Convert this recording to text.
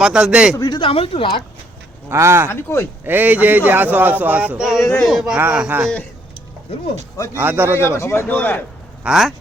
বাতাস দে। ভিডিওতে আমার একটু রাখ। হ্যাঁ। আমি কই? এই যে, এই যে, আসো আসো আসো। হ্যাঁ হ্যাঁ। ধরবো? হ্যাঁ, ধরো ধরো। হ্যাঁ।